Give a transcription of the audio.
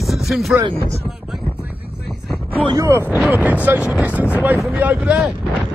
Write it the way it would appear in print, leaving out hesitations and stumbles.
Distancing friends. Well, you're a good social distance away from me over there.